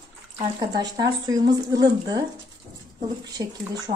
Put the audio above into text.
Arkadaşlar suyumuz ılındı. Ilık bir şekilde şu